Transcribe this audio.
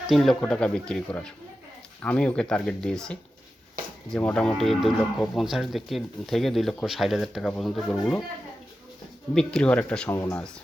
3 লক্ষ টাকা বিক্রি করার। আমি ওকে টার্গেট দিয়েছি যে মোটামুটি 2,50,000 থেকে 2,60,000 টাকা পর্যন্ত গরুগুলো বিক্রি হওয়ার একটা সম্ভাবনা আছে।